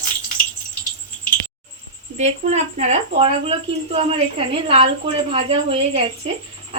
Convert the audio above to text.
দেখুন আপনারা, বড়াগুলো কিন্তু আমার এখানে লাল করে ভাজা হয়ে গেছে।